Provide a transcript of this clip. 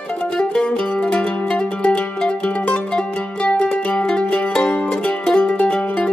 (no speech)